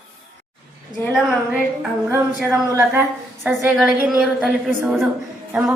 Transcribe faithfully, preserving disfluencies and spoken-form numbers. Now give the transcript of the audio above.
Xylem ಅಂಗ ಅಂಗಾಂಶದ ಮೂಲಕ ಸಸ್ಯಗಳಿಗೆ ನೀರು ತಲುಪಿಸುವುದು ಎಂಬ.